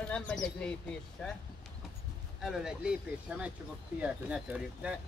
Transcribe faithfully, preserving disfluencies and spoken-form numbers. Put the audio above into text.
Nem megy egy lépés se, elől egy lépés se megy, csak ott figyelek, hogy ne törjük, de.